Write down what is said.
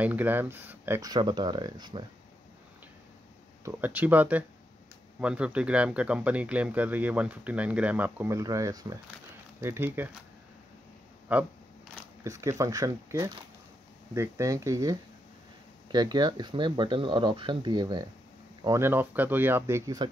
Grams extra बता रहा है इसमें, तो अच्छी बात है। 150 ग्राम का कंपनी क्लेम कर रही है, 159 ग्राम आपको मिल रहा है इसमें, ये ठीक है। अब इसके फंक्शन के देखते हैं कि ये क्या क्या इसमें बटन और ऑप्शन दिए हुए हैं। On end of का तो ये आप देख ही सकते।